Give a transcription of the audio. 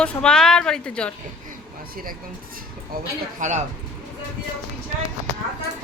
সবার বাড়িতে জ্বর। মাসির একদম অবস্থা খারাপ।